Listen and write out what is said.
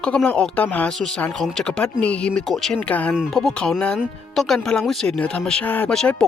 ก็กำลังออกตามหาสุสานของจักรพรรดินีฮิมิโกะเช่นกัน เพราะพวกเขานั้นต้องการพลังวิเศษเหนือธรรมชาติมาใช้ปก